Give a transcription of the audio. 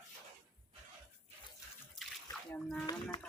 เตรียมน้ำนะคะ